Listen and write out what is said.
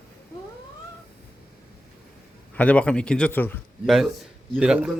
Hadi bakalım ikinci tur. Ben Yıkıldın.